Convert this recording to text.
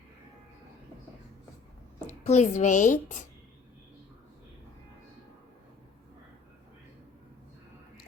Please wait.